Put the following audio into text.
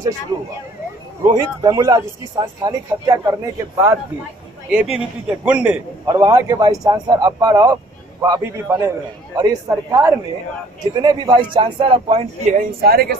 से शुरू हुआ। रोहित वेमुला जिसकी सांस्थानिक हत्या करने के बाद भी एबीवीपी के गुंडे और वहां के वाइस चांसलर अप्पा राव वह अभी भी बने हुए हैं। और इस सरकार ने जितने भी vice chancellor appoint किए हैं, इन सारे के